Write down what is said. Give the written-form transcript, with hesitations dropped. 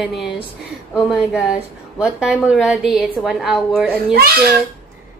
Finish. Oh my gosh. What time already? It's 1 hour and you still.